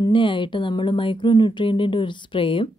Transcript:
മുന്നേ ആയിട്ട് നമ്മൾ മൈക്രോ ന്യൂട്രിയൻറ്റിന്റെ ഒരു സ്പ്രേയും.